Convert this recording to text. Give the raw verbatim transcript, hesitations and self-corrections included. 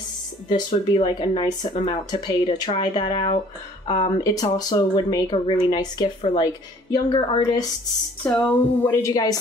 This would be like a nice amount to pay to try that out. Um, it's also would make a really nice gift for like younger artists. So what did you guys